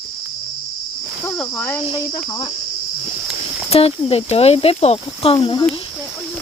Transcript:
Có được hỏi em đi với họ. Cho để cho em bé bỏ con nữa.